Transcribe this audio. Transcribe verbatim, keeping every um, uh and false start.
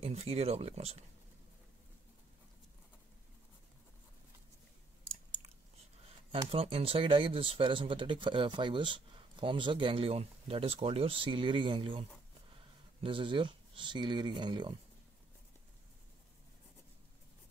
Inferior oblique muscle. And from inside eye, this parasympathetic uh, fibers forms a ganglion that is called your ciliary ganglion. This is your ciliary ganglion.